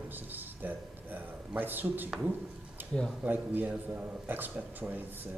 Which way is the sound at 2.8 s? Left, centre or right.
Right.